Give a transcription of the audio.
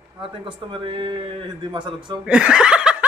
Ating customer eh, hindi masalugsog.